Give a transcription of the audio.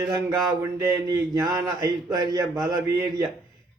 విధంగా ఉండే నీ జ్ఞాన ఐశ్వర్య బలవీర్య.